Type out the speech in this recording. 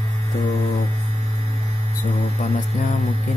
Untuk suhu panasnya mungkin.